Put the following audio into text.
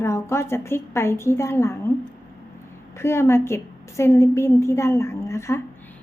เราก็จะพลิกไปที่ด้านหลัง เพื่อมาเก็บเส้นริบบิ้นที่ด้านหลังนะคะ